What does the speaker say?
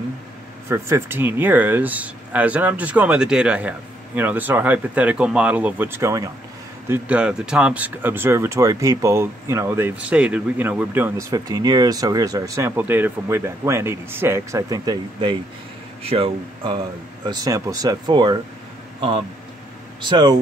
For 15 years, and I'm just going by the data I have. You know, this is our hypothetical model of what's going on. The Tomsk Observatory people, you know, they've stated, you know, we're doing this 15 years, so here's our sample data from way back when, 86. I think they show a sample set 4. So